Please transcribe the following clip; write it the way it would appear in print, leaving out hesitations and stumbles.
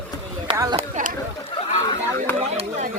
ચાલો.